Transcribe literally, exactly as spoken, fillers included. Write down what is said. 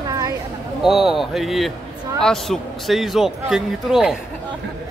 Aw, hei hi a suk sei zawk keng hi tiraw.